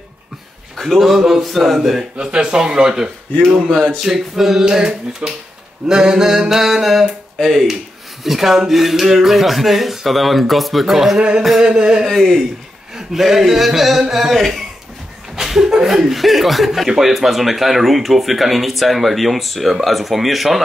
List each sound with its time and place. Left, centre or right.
0.7 s speech: centre
2.1 s speech: centre
3.6 s speech: centre
4.0 s speech: centre
11.1 s a sound: right
11.6 s speech: centre
12.1 s speech: centre